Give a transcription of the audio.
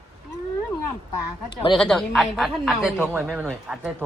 งามงามป่าเขาเจ้า มันนี้เขาจะอัด ใหม่ๆบ่ทัน อัดใส่ถุงไว้แม่หน่อยอัดใส่ถุง